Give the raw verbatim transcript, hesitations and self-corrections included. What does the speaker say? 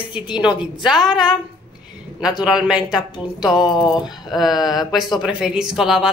Vestitino di Zara, naturalmente appunto eh, questo preferisco lavarlo.